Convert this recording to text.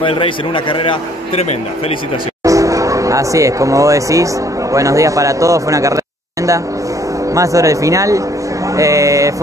Race en una carrera tremenda. Felicitaciones. Así es, como vos decís, buenos días para todos, fue una carrera tremenda. Más sobre el final, fue